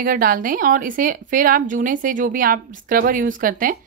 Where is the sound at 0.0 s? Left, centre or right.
Right.